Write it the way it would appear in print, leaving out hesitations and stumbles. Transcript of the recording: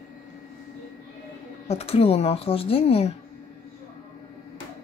Открыла на охлаждение.